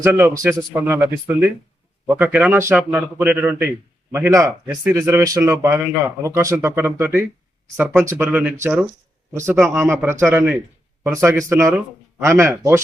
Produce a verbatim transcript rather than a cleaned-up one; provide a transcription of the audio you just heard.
ప్రజల్లో విశేష స్పందన లభిస్తుంది. ఒక కిరాణా షాప్ నడుపుకునేటటువంటి మహిళ ఎస్సీ రిజర్వేషన్లో భాగంగా అవకాశం దక్కడంతో సర్పంచ్ బరిలో నిలిచారు. ప్రస్తుతం ఆమె ప్రచారాన్ని కొనసాగిస్తున్నారు. ఆమె భవిష్యత్.